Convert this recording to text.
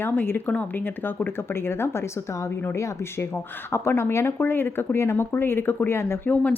இருக்கணும் அப்படிங்கிறதுக்காக கொடுக்கப்படுகிறது தான் பரிசுத்த ஆவியினுடைய அபிஷேகம். அப்போ நம்ம எனக்குள்ளே இருக்கக்கூடிய, நமக்குள்ளே இருக்கக்கூடிய அந்த ஹியூமன்